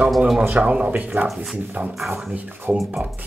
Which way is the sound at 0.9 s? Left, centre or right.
Right.